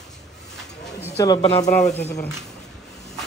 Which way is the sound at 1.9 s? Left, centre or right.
Left.